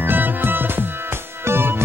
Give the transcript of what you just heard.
(no speech)